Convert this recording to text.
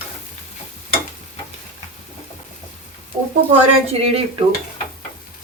ഉപ്പ് പോരാ, ഇച്ചിരി ഇട്ടു.